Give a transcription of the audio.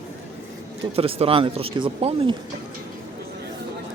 Тут ресторани трошки заповнені.